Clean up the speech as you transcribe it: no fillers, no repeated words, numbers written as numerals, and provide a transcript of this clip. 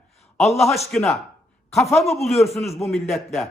Allah aşkına kafa mı buluyorsunuz bu milletle?